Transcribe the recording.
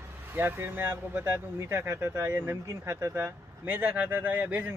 या फिर मैं आपको बता दूं मीठा खाता था या नमकीन खाता था, मैदा खाता था या बेसन।